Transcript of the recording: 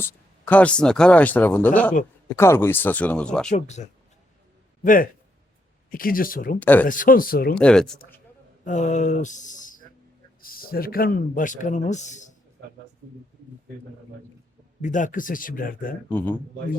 Karşısına Karaağaç tarafında da Kargo. Kargo istasyonumuz var. Çok güzel. Ve ikinci sorum ve son sorum. Evet. Serkan Başkanımız bir dahaki seçimlerde